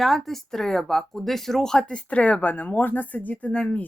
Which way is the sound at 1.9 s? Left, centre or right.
Left.